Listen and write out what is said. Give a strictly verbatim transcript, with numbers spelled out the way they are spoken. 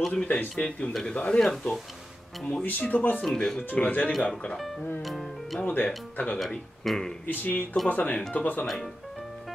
上手みたいにしてって言うんだけど、あれやるともう石飛ばすんで、うちは砂利があるから、うん、なので鷹狩り、うん、石飛ばさないように飛ばさないように。